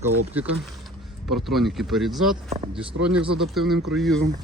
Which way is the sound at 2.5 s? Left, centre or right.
Centre.